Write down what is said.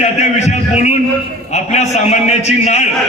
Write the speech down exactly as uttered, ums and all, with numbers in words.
त्या त्या विषयात बोलून आपल्या सामान्याची नाळ.